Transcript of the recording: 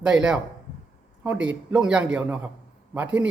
ได้แล้ว เฮาดีดลงอย่างเดียวเนาะครับ บาดที่นี้